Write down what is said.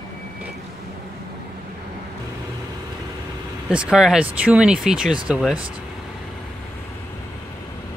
This car has too many features to list.